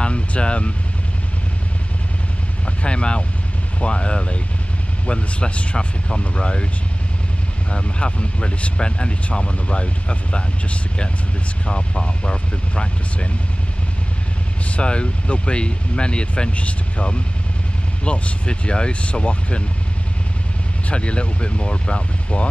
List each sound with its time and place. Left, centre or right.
0.0 s vehicle: left
2.6 s speech: left
7.7 s speech: left
14.8 s speech: left
20.9 s speech: left